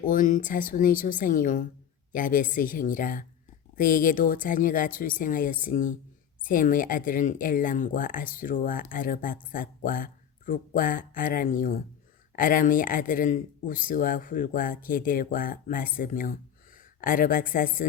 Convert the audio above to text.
온 자손의 조상이요 야베스 형이라. 그에게도 자녀가 출생하였으니 셈의 아들은 엘람과 앗수르와 아르박삿과 룻과 아람이요 아람의 아들은 우스와 훌과 게델과 마스며 아르박삿은